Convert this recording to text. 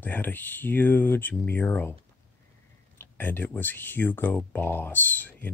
They had a huge mural, and it was Hugo Boss.